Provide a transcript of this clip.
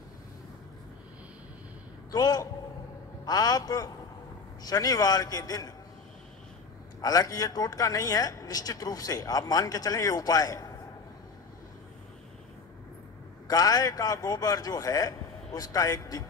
तो आप शनिवार के दिन, हालांकि ये टोटका नहीं है, निश्चित रूप से आप मान के चलें ये उपाय है, गाय का गोबर जो है उसका एक